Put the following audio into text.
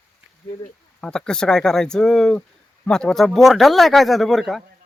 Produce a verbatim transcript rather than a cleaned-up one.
आता कसं काय करायचं? महत्वाचा बोर्डाला नाही काय झालं बरं का.